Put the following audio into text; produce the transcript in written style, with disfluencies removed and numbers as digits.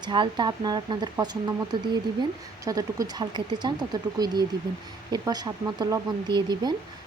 ঝালটা আপনারা আপনাদের পছন্দ মতো দিয়ে দিবেন, যতটুকু ঝাল খেতে চান ততটুকুই দিয়ে দিবেন। এরপর স্বাদ মতো লবণ দিয়ে দিবেন।